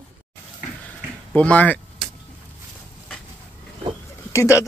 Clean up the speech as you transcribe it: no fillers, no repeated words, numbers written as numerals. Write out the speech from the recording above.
Pues, maje. Quítate.